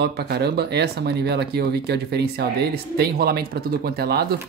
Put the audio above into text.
Top pra caramba. Essa manivela aqui eu vi que é o diferencial deles. Tem rolamento pra tudo quanto é lado.